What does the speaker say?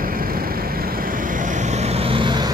(no speech)